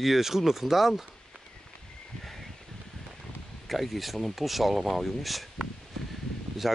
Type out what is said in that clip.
Die schoenen vandaan. Kijk eens, van een bos allemaal, jongens. Er zou